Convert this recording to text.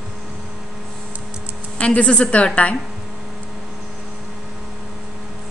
And this is the third time.